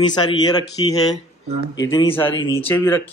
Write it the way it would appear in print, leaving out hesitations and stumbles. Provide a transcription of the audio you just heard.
इतनी सारी ये रखी है, इतनी सारी नीचे भी रखी।